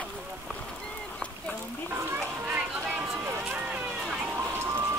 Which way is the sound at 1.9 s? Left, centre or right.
Right.